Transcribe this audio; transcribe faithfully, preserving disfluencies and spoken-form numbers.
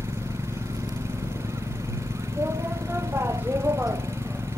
プログラムナンバーじゅうごばん。